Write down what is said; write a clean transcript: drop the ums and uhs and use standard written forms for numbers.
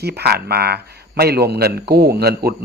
ที่ผ่านมา ไม่รวมเงินกู้เงินอุด